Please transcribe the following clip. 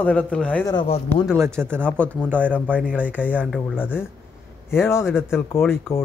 இடத்தில் ஹைதராபாத் 3,43,000 பயணிகளை கையாண்டு உள்ளது. ஏழாவது இடத்தில் கோழிக்கோடு.